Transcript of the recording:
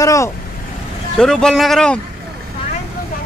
చెరువుపల్లి నగరం.